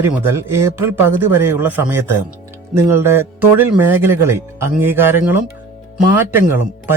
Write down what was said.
മുതൽ ഏപ്രിൽ പകുതി വരെയുള്ള സമയത്ത് നിങ്ങളുടെ തൊഴിൽ മേഖലകളിൽ അംഗീകാരങ്ങളും മാറ്റങ്ങളും.